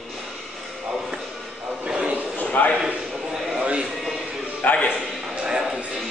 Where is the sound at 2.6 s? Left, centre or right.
Left.